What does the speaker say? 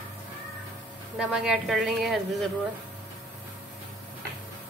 नमक ऐड कर लेंगे हस्ब ज़रूरत।